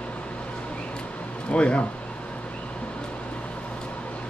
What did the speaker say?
Oh yeah.